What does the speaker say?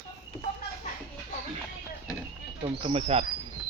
ชมธรรมชาติ